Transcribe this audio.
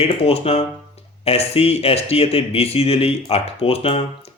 پوسٹاں، SC، ST اتے BC دے لئی 8 پوسٹاں۔